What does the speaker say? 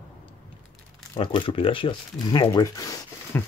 À quoi choper la chiasse. Bon, bref.